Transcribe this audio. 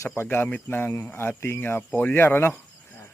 Sa paggamit ng ating foliar, ano?